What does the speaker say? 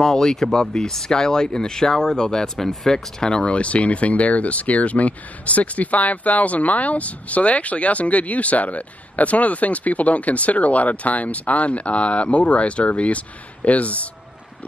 Small leak above the skylight in the shower, though that's been fixed. I don't really see anything there that scares me. 65,000 miles, so they actually got some good use out of it. That's one of the things people don't consider a lot of times on motorized RVs is